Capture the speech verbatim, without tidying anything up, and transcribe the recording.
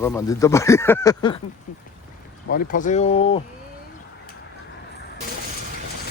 가면 안 된단 말이야. 많이 파세요.